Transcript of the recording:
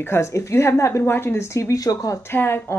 Because if you have not been watching this TV show called Tag on